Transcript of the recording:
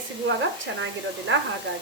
ಸಿಗುವಾಗ ಚೆನ್ನಾಗಿರೋದಿಲ್ಲ, ಹಾಗಾಗಿ.